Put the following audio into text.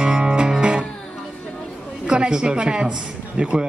Konečně konec. Děkuji.